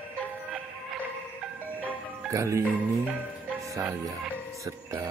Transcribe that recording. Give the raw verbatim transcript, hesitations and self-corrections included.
Kali ini saya sedang.